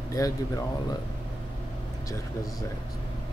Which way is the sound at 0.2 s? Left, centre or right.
Centre.